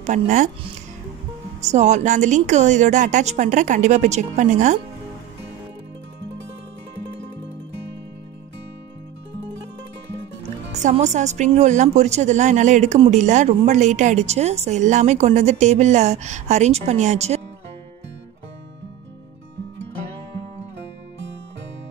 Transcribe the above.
பண்ணேன். ஸோ நான் அந்த லிங்க் இதோட அட்டாச் பண்ணுறேன், கண்டிப்பாக போய் செக் பண்ணுங்கள். சமோசா, ஸ்ப்ரிங் ரோல்லாம் பொரிச்சதெல்லாம் என்னால் எடுக்க முடியல, ரொம்ப லேட் ஆகிடுச்சு. ஸோ எல்லாமே கொண்டு வந்து டேபிளில் அரேஞ்ச் பண்ணியாச்சு.